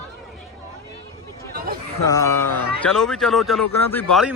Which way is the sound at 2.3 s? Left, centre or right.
Left.